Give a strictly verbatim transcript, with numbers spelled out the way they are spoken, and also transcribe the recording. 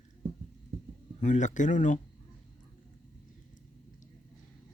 Ang laki nun, no?